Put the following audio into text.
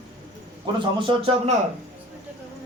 কোনো সমস্যা হচ্ছে আপনার?